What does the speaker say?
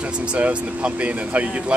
Themselves and the pumping and how you utilize.